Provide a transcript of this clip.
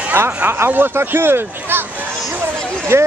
I wish I could. Yeah.